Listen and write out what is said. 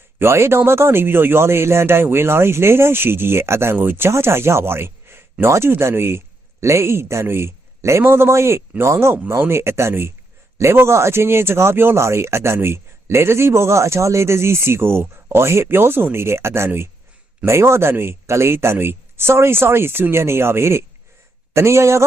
ရွာရဲ့တောင်ဘက်ကနေပြီးတော့ရွာလေးအလန်းတိုင်းဝင်လာတဲ့လှည်းတန်းရှည်ကြီးရဲ့အသံကိုကြားကြရပါတယ်။နွားကျူသံတွေလဲဤသံတွေလဲမောင်းသမားရဲ့နွားငေါက်မောင်းတဲ့အသံတွေလဲဘောကအချင်းချင်းစကားပြောလာတဲ့အသံတွေလဲတစည်းဘောကအခြားလဲတစည်းဆီကိုအော်ဟစ်ပြောဆိုနေတဲ့အသံတွေမိန်းမအသံတွေကလေးအသံတွေ sorry sorry ဆူညံနေရပဲတဲ့။တနေရာရာက။